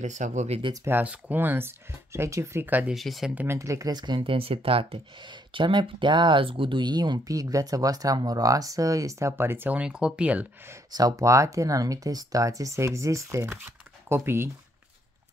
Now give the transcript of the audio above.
Sau vă vedeți pe ascuns și aici e frica, deși sentimentele cresc în intensitate. Ce ar mai putea zgudui un pic viața voastră amoroasă este apariția unui copil sau poate în anumite situații să existe copii.